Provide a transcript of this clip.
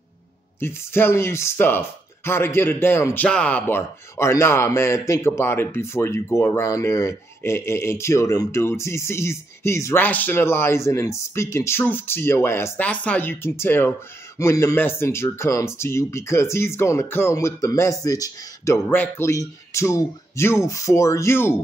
He's telling you stuff, how to get a damn job or nah, man, think about it before you go around there and kill them dudes. He's rationalizing and speaking truth to your ass. That's how you can tell when the messenger comes to you, because he's going to come with the message directly to you for you.